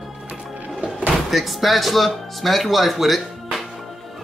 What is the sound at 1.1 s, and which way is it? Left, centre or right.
Speech, centre.